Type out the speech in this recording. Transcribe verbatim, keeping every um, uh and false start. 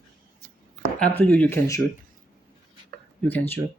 Up to you. You can choose. You can choose.